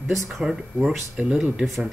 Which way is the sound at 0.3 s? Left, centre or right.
Centre.